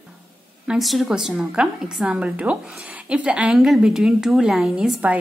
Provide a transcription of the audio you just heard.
Next ഒരു question നോക്കാം. Example 2. If the angle between two line is pi.